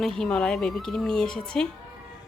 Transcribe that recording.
Himalaya baby cream নিয়ে এসেছে।